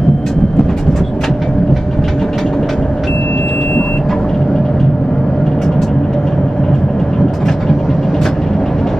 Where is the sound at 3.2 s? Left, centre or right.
Left.